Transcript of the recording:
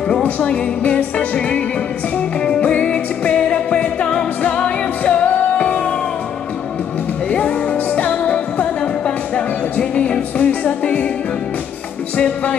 Прошлое не сложить, мы теперь об этом знаем все. Я стану водопадом, падением с высоты. Все твои.